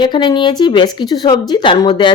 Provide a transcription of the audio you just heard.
এখানে নিয়েছি বেশ কিছু সবজি, তার মধ্যে।